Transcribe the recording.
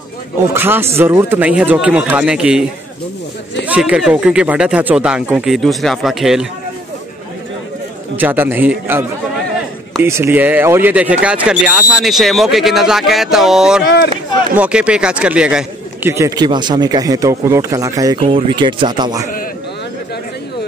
और खास जरूरत नहीं है जोखिम उठाने की शिखर को, क्योंकि बढ़त है 14 अंकों की। दूसरे आपका खेल ज्यादा नहीं अब इसलिए। और ये देखिए कैच कर लिया आसानी से, मौके की नजाकत और मौके पे कैच कर लिए गए। क्रिकेट की भाषा में कहें तो कुलोट कला का एक और विकेट जाता हुआ।